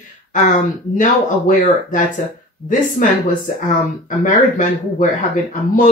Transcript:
Now aware that this man was a married man who were having a